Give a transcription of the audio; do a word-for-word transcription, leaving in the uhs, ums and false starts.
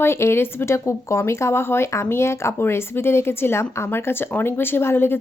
এই রেসিপিটা খুব কমই খাওয়া হয়। আমি এক আপুর রেসিপিতে দেখেছিলাম, আমার কাছে অনেক বেশি ভালো লেগেছে।